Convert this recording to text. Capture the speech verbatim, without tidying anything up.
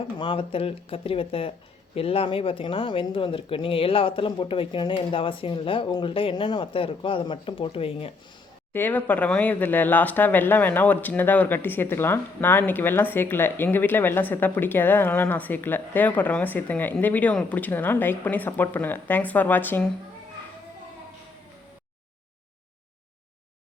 மாவத்தல், கத்திரி வத்தல் எல்லாமே பார்த்திங்கன்னா வெந்து வந்திருக்கு. நீங்கள் எல்லா வத்தலும் போட்டு வைக்கணும்னு எந்த அவசியம் இல்லை. உங்கள்கிட்ட என்னென்ன வத்தல் இருக்கோ அதை மட்டும் போட்டு வைங்க. தேவைப்படுறவங்க இதில் லாஸ்ட்டாக வெல்லம் வேணால் ஒரு சின்னதாக ஒரு கட்டி சேர்த்துக்கலாம். நான் இன்றைக்கி வெல்லம் சேர்க்கல. எங்கள் வீட்டில் வெல்லம் சேர்த்தா பிடிக்காது, அதனால் நான் சேர்க்கல. தேவைப்படுறவங்க சேர்த்துங்க. இந்த வீடியோ உங்களுக்கு பிடிச்சிருந்ததுன்னா லைக் பண்ணி சப்போர்ட் பண்ணுங்கள். Thanks for வாட்சிங்.